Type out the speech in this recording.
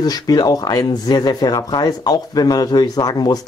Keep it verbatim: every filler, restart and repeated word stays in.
Spiel auch ein sehr, sehr fairer Preis, auch wenn man natürlich sagen muss,